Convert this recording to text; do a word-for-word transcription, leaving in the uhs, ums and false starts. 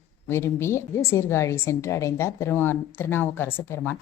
விரும்பி சீர்காழி சென்று அடைந்தார் திருவா திருநாவுக்கரசு பெருமான்.